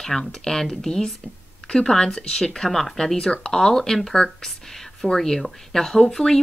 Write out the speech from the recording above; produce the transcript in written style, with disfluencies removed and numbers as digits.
Account, and these coupons should come off. Now these are all mPerks for you. Now hopefully you